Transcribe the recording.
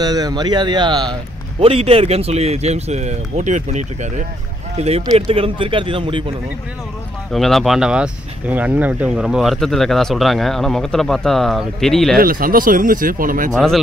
மரியாதையா ஓடிக்கிட்டே இருக்கேன்னு சொல்லி ஜேம்ஸ் மோட்டிவேட் பண்ணிட்டு இருக்காரு. இதை எப்படி எடுத்துக்கிறதுன்னு திருக்கார்த்தி தான் முடிவு பண்ணணும். இவங்க தான் பாண்டவாஸ். இவங்க அண்ணனை விட்டு இவங்க ரொம்ப வருத்தத்தில் இருக்கதா சொல்கிறாங்க. ஆனால் முகத்தில் பார்த்தா அப்படி தெரியல. இல்லை, சந்தோஷம் இருந்துச்சு போன மேட்ச். மனசில்.